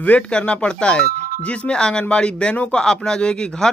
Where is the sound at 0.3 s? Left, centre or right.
Left.